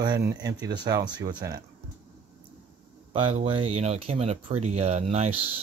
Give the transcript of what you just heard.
Go ahead and empty this out and see what's in it. By the way, you know, it came in a pretty nice